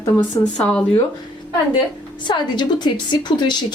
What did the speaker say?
Saklamasını sağlıyor. Ben de sadece bu tepsi pudra şekeri.